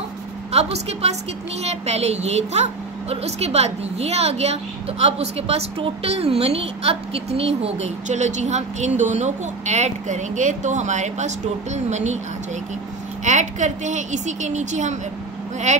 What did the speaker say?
अब उसके पास कितनी है? पहले ये था और उसके बाद ये आ गया, तो अब उसके पास टोटल मनी अब कितनी हो गई? चलो जी, हम इन दोनों को ऐड करेंगे तो हमारे पास टोटल मनी आ जाएगी। ऐड करते हैं, इसी के नीचे हम ऐड।